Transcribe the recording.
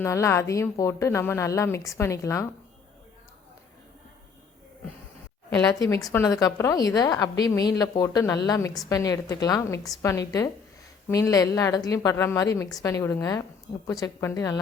நல்லா அதையும் போட்டு நம்ம நல்லா மிக்ஸ் பண்ணிக்கலாம். எல்லாத்தையும் மிக்ஸ் பண்ணதுக்கப்புறம் இதை அப்படியே மீனில் போட்டு நல்லா மிக்ஸ் பண்ணி எடுத்துக்கலாம். மிக்ஸ் பண்ணிவிட்டு மீனில் எல்லா இடத்துலையும் படுற மாதிரி மிக்ஸ் பண்ணி விடுங்க. உப்பு செக் பண்ணி நல்லா.